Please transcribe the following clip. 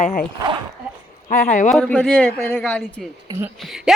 हाय हाय हाय हाय. पहिले गाडीचे.